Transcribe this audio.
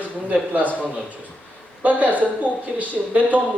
Bunun deplasmanını ölçüyoruz. Bakarsanız bu kirişin beton.